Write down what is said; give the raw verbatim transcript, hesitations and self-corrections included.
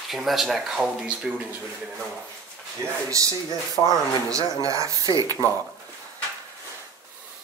You can imagine how cold these buildings would have been and all. Yeah, you see their firing windows, and they're thick, Mark.